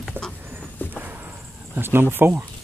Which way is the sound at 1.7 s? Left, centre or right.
Right.